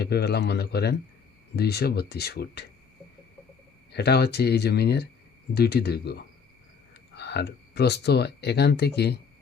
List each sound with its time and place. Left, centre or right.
0.0 s speech: left
3.9 s speech: left
7.2 s speech: left